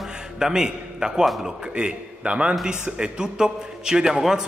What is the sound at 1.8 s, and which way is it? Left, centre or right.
Speech, right.